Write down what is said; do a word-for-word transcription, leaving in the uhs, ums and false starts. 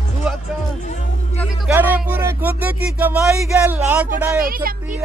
करे पूरे खुद की कमाई गए लाकड़ा।